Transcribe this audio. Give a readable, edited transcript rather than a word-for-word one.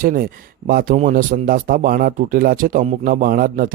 છે ને બાથરૂમ અને સંડાસના બારણા તૂટેલા છે, તો અમુકના બારણા જ નથી.